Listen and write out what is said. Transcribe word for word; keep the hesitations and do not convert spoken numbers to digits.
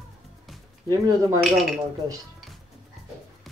Yemin ederim hayranım arkadaşlar.